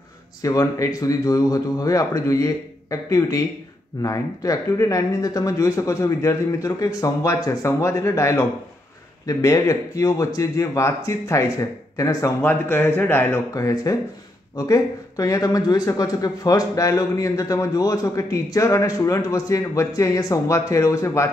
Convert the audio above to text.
7, 8 સુધી જોયું હતું. હવે આપણે જોઈએ એક્ટિવિટી 9. તો એક્ટિવિટી 9ની અંદર તમે જોઈ શકો છો, વિદ્યાર્થી મિત્રો, કે એક સંવાદ છે. સંવાદ એટલે ડાયલોગ, એટલે બે વ્યક્તિઓ વચ્ચે જે વાતચીત થાય છે તેને સંવાદ કહે છે, ડાયલોગ કહે છે. ઓકે, તો અહીંયા તમે જોઈ શકો છો કે ફર્સ્ટ ડાયલોગની અંદર તમે જુઓ છો કે ટીચર અને સ્ટુડન્ટ વચ્ચે અહીંયા સંવાદ થઈ રહ્યો છે, વાત.